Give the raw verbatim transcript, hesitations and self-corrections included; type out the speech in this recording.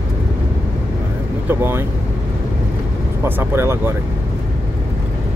É muito bom, hein? Vamos passar por ela agora.